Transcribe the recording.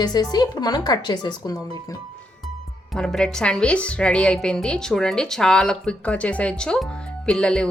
చేసేసి ఇప్పుడు మనం కట్ చేసేసుకుందాం వీటిని. మన bread sandwich ready అయిపోయింది. చూడండి, చాలా క్విక్గా చేసేయచ్చు. పిల్లలు.